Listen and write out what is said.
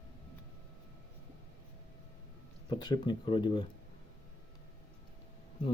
Подшипник вроде бы, ну,